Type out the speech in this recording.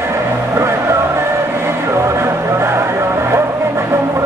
Nuestro querido Nacional, porque no.